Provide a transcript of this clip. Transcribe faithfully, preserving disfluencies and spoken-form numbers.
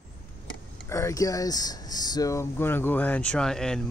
Alright guys, so I'm gonna go ahead and try and